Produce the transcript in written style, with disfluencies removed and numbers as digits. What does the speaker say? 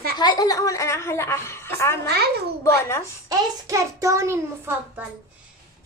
هلا هون أنا هلا حاعمل السؤال هو بونص. إيش كرتوني المفضل؟